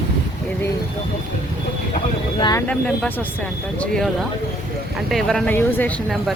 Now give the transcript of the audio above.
ఇది random numbers వస్తాయంట జియోలో, అంటే ఎవరన్నా యూజ్ చేసిన నెంబర్స్.